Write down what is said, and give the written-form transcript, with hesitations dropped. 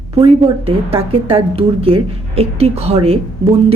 পরিবর্তে তাকে তার দুর্গের একটি ঘরে বন্দী।